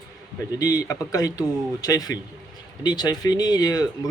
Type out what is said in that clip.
Baik, jadi apakah itu child free? Jadi child free ni dia